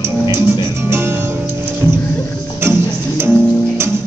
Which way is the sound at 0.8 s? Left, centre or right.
Right.